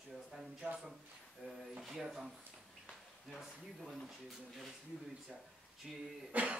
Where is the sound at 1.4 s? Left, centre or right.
Right.